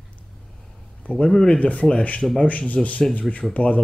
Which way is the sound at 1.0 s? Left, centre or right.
Left.